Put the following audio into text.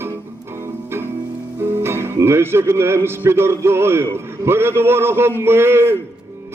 Не зігнемсь під ордою перед ворогом ми.